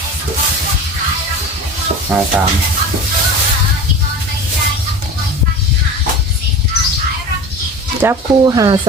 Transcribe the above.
53 จับคู่